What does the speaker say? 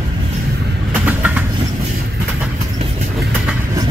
(no speech)